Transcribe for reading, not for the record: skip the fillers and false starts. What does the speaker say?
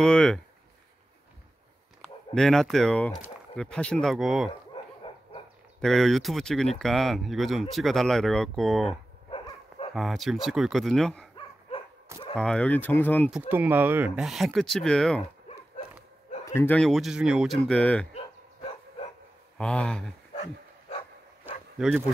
내놨대요. 그래서 파신다고 내가 이거 유튜브 찍으니까 이거 좀 찍어 달라 이래갖고 지금 찍고 있거든요. 여기 정선 북동마을 맨 끝집이에요. 굉장히 오지 중에 오지인데, 여기.